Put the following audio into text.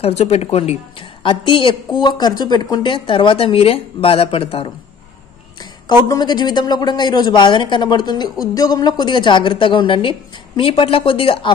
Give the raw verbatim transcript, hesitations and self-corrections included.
ఖర్చు పెట్టుకోండి. అతి ఎక్కువ ఖర్చు పెట్టుకుంటే తర్వాత మీరే బాధపడతారు. కౌటుంబిక జీవితంలో కూడా ఈరోజు బాగానే కనబడుతుంది. ఉద్యోగంలో కొద్దిగా జాగ్రత్తగా ఉండండి. మీ పట్ల కొద్దిగా.